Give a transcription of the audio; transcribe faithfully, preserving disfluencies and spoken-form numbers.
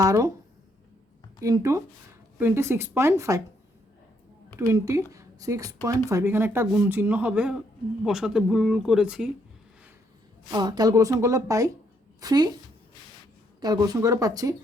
বারো into twenty six point five twenty six point five এখানে একটা গুণ চিহ্ন হবে, বসাতে ভুল করেছি। ক্যালকুলেশন করলে পাই থ্রি, ক্যালকুলেশন করে পাচ্ছি।